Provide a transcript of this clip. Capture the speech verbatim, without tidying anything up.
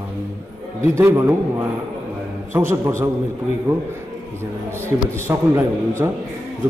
वृद्धै भनौँ, उहाँ चौसठ वर्ष उमेर पुगेको एकजना श्रीमती सकुन राई हुनुहुन्छ, जो।